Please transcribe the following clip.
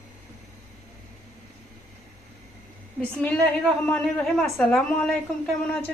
বিসমিল্লাহির রহমানির রহিম। আসসালামু আলাইকুম, কেমন আছেন?